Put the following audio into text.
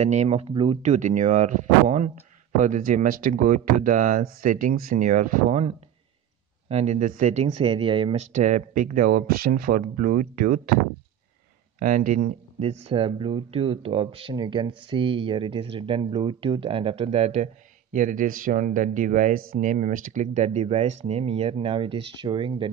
The name of Bluetooth in your phone. For this you must go to the settings in your phone, and in the settings area you must pick the option for Bluetooth, and in this Bluetooth option you can see here it is written Bluetooth, and after that here it is shown the device name. You must click the device name. Here now it is showing the